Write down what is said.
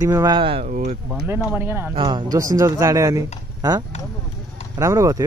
तिमीमा भन्दै नभनिकन। जोसिन्छ त चाँडै अनि। राम्रो भएको थियो।